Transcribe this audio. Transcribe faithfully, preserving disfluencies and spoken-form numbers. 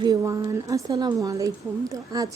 Everyone, আসসালামু আলাইকুম। তো আজ।